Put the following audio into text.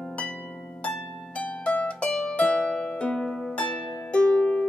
(no speech)